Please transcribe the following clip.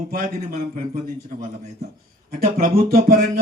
ఉపాధిని మనం పెంపొందించిన వాళ్ళమైతాం. అంటే ప్రభుత్వ పరంగా.